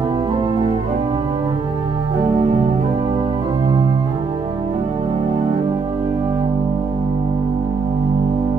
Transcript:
(no speech)